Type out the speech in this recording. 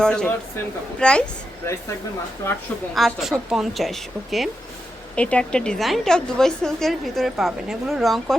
Same কাপড়। Price? Price থাকবে মাত্র 850 টাকা। 850, ওকে। এটা একটা ডিজাইন, এটা দুবাই সিল্কের ভিতরে পাবেন। এগুলো রং।